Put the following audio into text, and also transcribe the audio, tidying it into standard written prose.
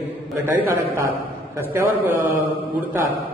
गटारीत अडकतात, रस्त्यावर बुडतात.